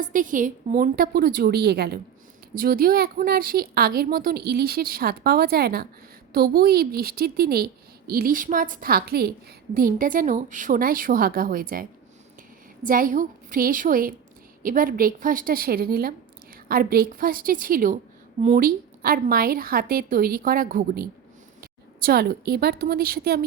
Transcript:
দেখে মনটা পুরো জড়িয়ে গেল। যদিও এখন আর সেই আগের মতন ইলিশের স্বাদ পাওয়া যায় না, তবুও এই বৃষ্টির দিনে ইলিশ মাছ থাকলে দিনটা যেন সোনায় সোহাগা হয়ে যায়। যাই হোক, ফ্রেশ হয়ে এবার ব্রেকফাস্টটা সেরে নিলাম। আর ব্রেকফাস্টে ছিল মুড়ি আর মায়ের হাতে তৈরি করা ঘুগনি। চলো এবার তোমাদের সাথে আমি